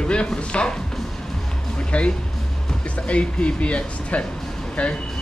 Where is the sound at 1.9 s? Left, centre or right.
Left.